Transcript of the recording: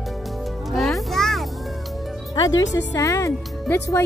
Huh? Sand. Ah, there's a sand. That's why.